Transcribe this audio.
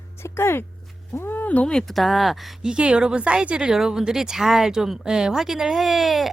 색깔 너무 예쁘다. 이게 여러분 사이즈를 여러분들이 잘 좀 확인을 해.